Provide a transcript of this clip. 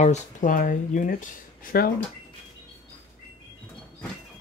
Power supply unit shroud.